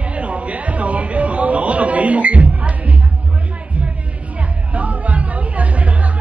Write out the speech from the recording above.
No, que no, que no. No, lo mismo.